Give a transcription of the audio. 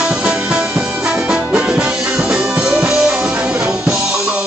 You. Where you will go, I will follow.